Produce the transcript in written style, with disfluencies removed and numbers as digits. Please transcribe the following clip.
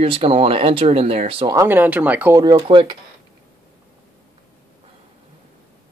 You're just going to want to enter it in there. So I'm going to enter my code real quick.